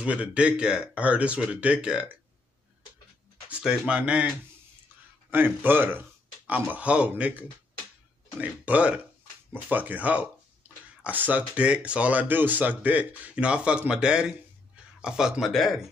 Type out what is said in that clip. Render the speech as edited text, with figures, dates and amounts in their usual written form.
Where the dick at? I heard this where the dick at. State my name. I ain't butter. I'm a hoe, nigga. I ain't butter. I'm a fucking hoe. I suck dick. That's all I do is suck dick. You know, I fucked my daddy. I fucked my daddy.